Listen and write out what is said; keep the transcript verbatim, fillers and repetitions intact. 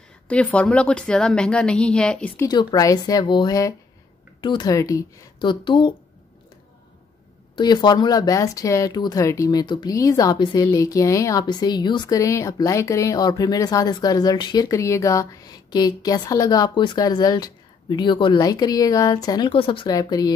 तो ये फार्मूला कुछ ज़्यादा महंगा नहीं है, इसकी जो प्राइस है वो है टू थर्टी। तो टू तो ये फार्मूला बेस्ट है टू थर्टी में। तो प्लीज़ आप इसे लेके आएँ, आप इसे यूज़ करें, अप्लाई करें और फिर मेरे साथ इसका रिज़ल्ट शेयर करिएगा कि कैसा लगा आपको इसका रिज़ल्ट। वीडियो को लाइक करिएगा, चैनल को सब्सक्राइब करिएगा।